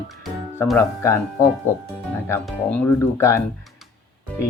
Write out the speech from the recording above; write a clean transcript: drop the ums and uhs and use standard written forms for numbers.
สำหรับการเพาะกบนะครับของฤดูกาล ปี